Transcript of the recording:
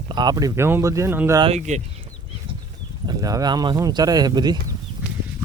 તો આપણી ભેહું બધી ને અંદર આવી ગઈ, એટલે હવે આમાં શું ચરે છે બધી.